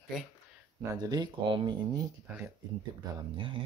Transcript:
Oke, nah jadi Komi ini kita lihat intip dalamnya ya.